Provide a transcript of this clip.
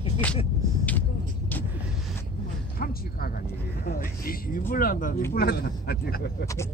참치가가 이불 한다. 이불 한다 지금.